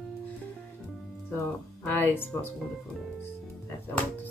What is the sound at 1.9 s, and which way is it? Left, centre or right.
Speech, left.